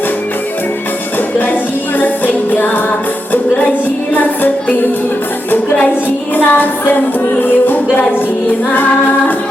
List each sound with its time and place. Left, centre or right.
2.0 s music: left
4.1 s music: left
6.3 s singing: left